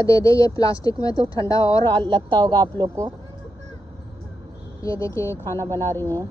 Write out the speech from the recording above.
दे दे, ये प्लास्टिक में तो ठंडा और लगता होगा आप लोग को। ये देखिए खाना बना रही हूँ।